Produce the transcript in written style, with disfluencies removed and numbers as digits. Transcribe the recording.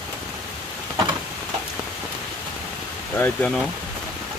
Right, you know.